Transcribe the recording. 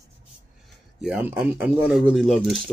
Yeah, I'm gonna really love this story.